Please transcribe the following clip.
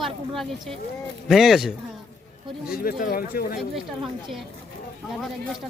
আর কুড়া গেছে। ভেঙে গেছে। হ্যাঁ, অ্যাজবেস্টার ভাঙছে, যাদের অ্যাজবেস্টার।